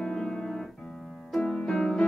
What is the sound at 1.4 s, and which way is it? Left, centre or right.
Music, centre.